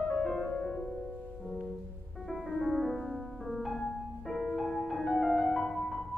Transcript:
(no speech)